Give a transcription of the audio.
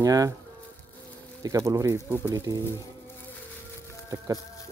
30.000 beli di dekat.